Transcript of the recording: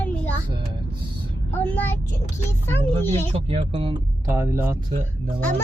Evet. Onlar çünkü insan değil. Burada birçok yapının tadilatı devam.